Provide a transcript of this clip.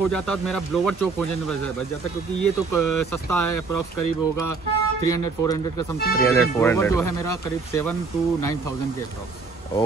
हो जाता तो मेरा ब्लोअर चोक हो जाने बच जाता, क्योंकि ये तो सस्ता है, अप्रॉक्स करीब होगा 300-400 का समथिंग। 300-400 जो है मेरा करीब 7,000 to 9,000 के अप्रॉक्स।